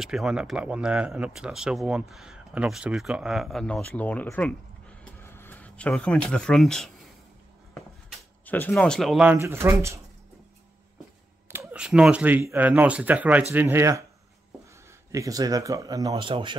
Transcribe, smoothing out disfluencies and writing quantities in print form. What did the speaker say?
Just behind that black one there and up to that silver one, and obviously we've got a nice lawn at the front. So we're coming to the front. So it's a nice little lounge at the front. It's nicely decorated in here. You can see they've got a nice